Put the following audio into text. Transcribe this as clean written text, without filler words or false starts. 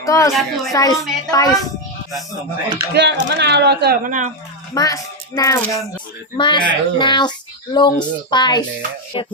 ก็ใส่สไปซ์ เกลือกับมะนาวรอเกลือกับมะนาว มะนาว มะนาวลงสไปซ์